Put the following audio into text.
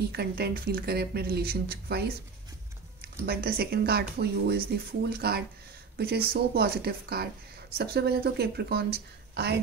Content feel करें अपने relationship wise. But the second card for you is the Fool card, which is so positive card. सबसे पहले तो Capricorns, I